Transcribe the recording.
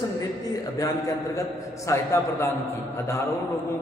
समृद्धि अभियान के अंतर्गत सहायता प्रदान की। हजारों लोगों।